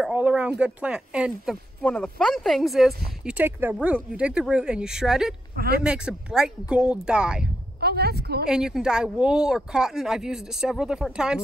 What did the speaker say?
All around good plant. And one of the fun things is you take the root, you dig the root and you shred it. It makes a bright gold dye. Oh, that's cool. And you can dye wool or cotton. I've used it several different times.